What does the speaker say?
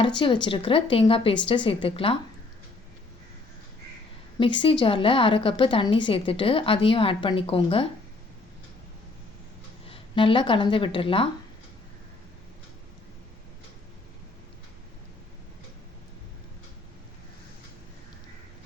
அரைச்சி வச்சுருக்கிற தேங்காய் பேஸ்ட்டை சேர்த்துக்கலாம். மிக்சி ஜாரில் அரை கப்பு தண்ணி சேர்த்துட்டு அதையும் ஆட் பண்ணிக்கோங்க. நல்லா கலந்து விட்டுடலாம்.